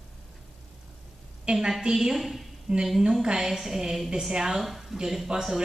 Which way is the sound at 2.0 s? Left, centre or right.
Centre.